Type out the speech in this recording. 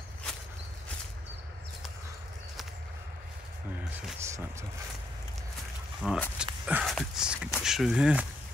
Yeah, so it's slapped off. Right, let's get through here.